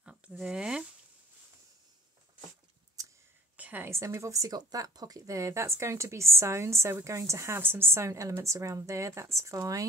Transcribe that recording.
Up there. Okay, so then we've obviously got that pocket there. That's going to be sewn, so we're going to have some sewn elements around there. That's fine.